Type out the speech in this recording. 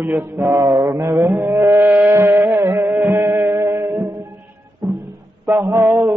سرنوشت. بهار.